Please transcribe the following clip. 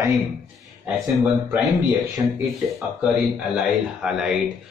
Prime SN1 prime reaction, it occur in allyl halide.